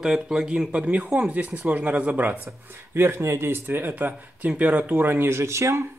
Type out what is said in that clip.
Плагин под мехом, здесь несложно разобраться. Верхнее действие — это температура ниже чем.